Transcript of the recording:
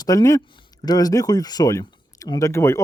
Остальні вже виздихають в солі. Ось такі ой.